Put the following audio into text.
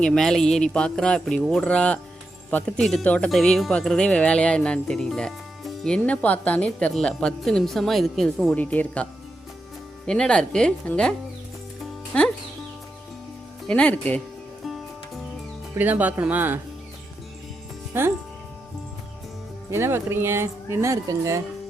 இங்கே மேலே ஏறி பார்க்குறா, இப்படி ஓடுறா. பக்கத்து வீட்டு தோட்டத்தை வேவு பார்க்குறதே வேலையா என்னான்னு தெரியல. என்ன பார்த்தானே தெரில. 10 நிமிஷமாக இதுக்கும் இதுக்கும் ஓடிட்டே இருக்கா. என்னடா இருக்குது அங்கே? ஆ, என்ன இருக்குது? இப்படி தான் பார்க்கணுமா? ஆ, என்ன பார்க்குறீங்க? என்ன இருக்குங்க?